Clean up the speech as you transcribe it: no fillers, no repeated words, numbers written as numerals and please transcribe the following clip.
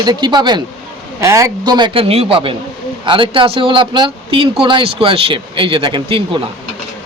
এটা কি পাবেন? একদম একটা নিউ পাবেন। আরেকটা আছে হলো আপনার তিন কোনা স্কোয়ার শেপ, এই যে দেখেন তিন কোনা।